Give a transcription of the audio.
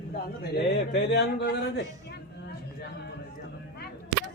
ए, पहिले आणून बाजारात.